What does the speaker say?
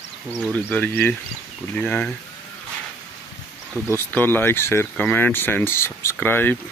और इधर ये पुलिया है। तो दोस्तों like share comments and subscribe.